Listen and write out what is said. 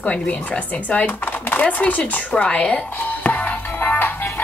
Going to be interesting. So I guess we should try it.